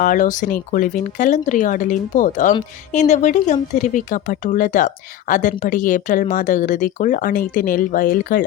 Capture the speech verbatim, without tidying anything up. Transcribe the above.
ஆலோசனை குழுவின் கலந்துரையாடலின் போது இந்த விடயம் தெரிவிக்கப்பட்டுள்ளது. அதன்படி ஏப்ரல் மாத இறுதிக்குள் அனைத்து நெல் வயல்கள்.